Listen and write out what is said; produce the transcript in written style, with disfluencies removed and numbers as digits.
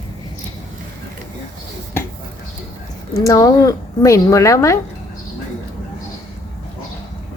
น้องเหม็นหมดแล้วมั้ง